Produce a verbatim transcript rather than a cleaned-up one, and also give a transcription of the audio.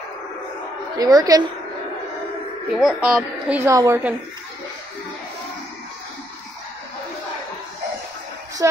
Is he working? He work. Uh, he's not working.